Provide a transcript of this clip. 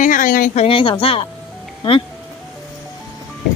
คะยังไงยังไงสามซ่า ฮะ